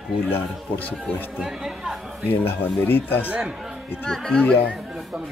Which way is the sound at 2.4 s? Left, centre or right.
Left.